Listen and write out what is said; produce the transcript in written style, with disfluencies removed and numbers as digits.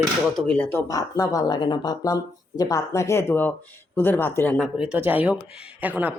কতগুলা তো ভাত না ভাল লাগে না, ভাবলাম যে ভাত না খেয়ে খুদের ভাতই রান্না করি। তো যাই হোক, এখন।